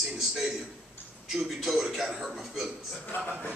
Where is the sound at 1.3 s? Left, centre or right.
Centre.